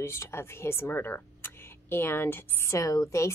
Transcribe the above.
Of his murder. And so they